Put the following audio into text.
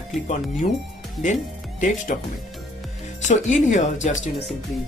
Click on new, then text document. So in here just simply